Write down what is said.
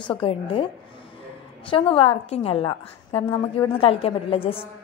ഒക്കെ ഉണ്ട്, പക്ഷെ ഒന്നും വർക്കിംഗ് അല്ല. കാരണം നമുക്ക് ഇവിടുന്ന് കളിക്കാൻ പറ്റില്ല. ജസ്റ്റ്.